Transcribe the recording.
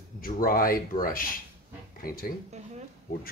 Dry brush painting or